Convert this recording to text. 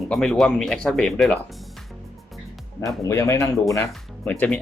ผมก็ไม่รู้ว่ามันมี Action Base ด้วยเหรอ นะผมก็ยังไม่นั่งดูนะ เหมือนจะมี